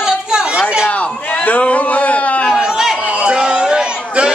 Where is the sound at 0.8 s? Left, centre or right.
Left.